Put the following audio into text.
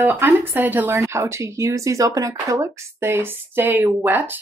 So I'm excited to learn how to use these open acrylics. They stay wet.